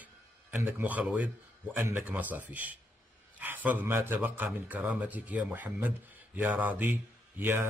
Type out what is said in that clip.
انك مخلويض وانك ما صافيش. احفظ ما تبقى من كرامتك يا محمد يا راضي يا.